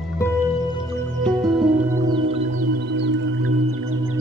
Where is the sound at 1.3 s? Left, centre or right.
Centre.